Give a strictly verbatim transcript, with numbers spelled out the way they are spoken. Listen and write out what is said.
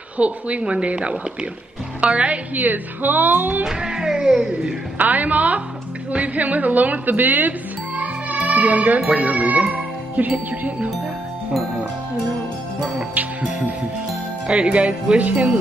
Hopefully one day that will help you. All right, he is home. Hey! I am off to leave him with alone with the bibs. You doing good? Wait, you're leaving? You didn't, you didn't know that? Uh-uh. Oh no. Uh-uh. All right, you guys, wish him